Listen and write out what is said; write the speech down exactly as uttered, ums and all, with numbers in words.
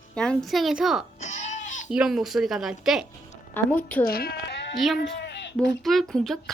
양생에서 이런 목소리가 날 때 아무튼 이런 몹을 공격.